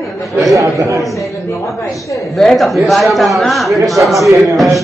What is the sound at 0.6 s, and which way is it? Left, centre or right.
Speech, right.